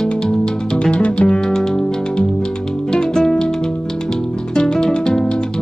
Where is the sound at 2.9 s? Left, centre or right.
Centre.